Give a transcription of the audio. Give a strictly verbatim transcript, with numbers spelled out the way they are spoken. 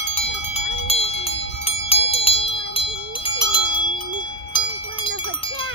So hungry. What do you want to eat, Mommy? Want a hotel?